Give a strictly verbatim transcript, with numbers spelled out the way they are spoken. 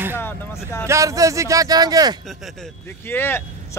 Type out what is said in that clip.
नमस्कार। क्या रितेश जी क्या कहेंगे? देखिए।